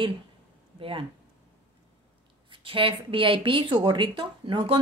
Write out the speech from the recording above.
Vean. Chef VIP, su gorrito. No.